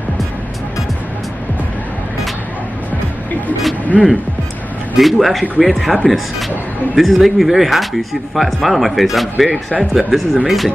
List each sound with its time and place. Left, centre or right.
3.9 s speech: left
4.9 s speech: centre
7.0 s speech: centre